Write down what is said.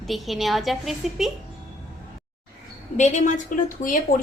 দেখে নেওয়া যাক রেসিপি। বেলে মাছগুলো ধুয়ে।